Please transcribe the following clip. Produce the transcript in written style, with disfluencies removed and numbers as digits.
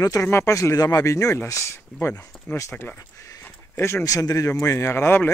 En otros mapas le llama Viñuelas. Bueno, no está claro. Es un senderillo muy agradable.